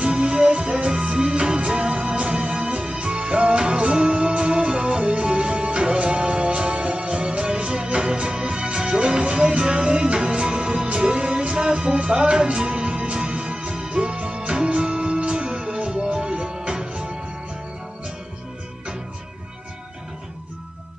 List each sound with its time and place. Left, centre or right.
0.0 s music: right